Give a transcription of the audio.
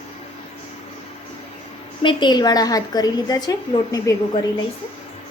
મેં તેલવાળા હાથ કરી લીધા છે. લોટને ભેગો કરી લઈશું.